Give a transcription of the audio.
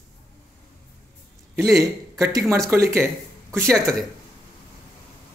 ಇಲ್ಲಿ ಕಟ್ಟಿಂಗ್ ಮಾಡಿಸ್ಕೊಳ್ಳಿಕ್ಕೆ ಖುಷಿ ಆಗ್ತದೆ.